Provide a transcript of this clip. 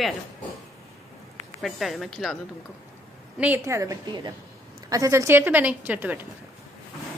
आ जाओ, बेड पे आ जाओ, मैं खिला दूँ तुमको। नहीं, इत्थे आ जा, बेड पे आ जा। अच्छा चल, चेयर ते बहना, चेयर ते बैठे।